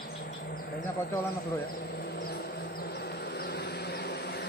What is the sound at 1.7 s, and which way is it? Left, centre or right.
Vehicle, left.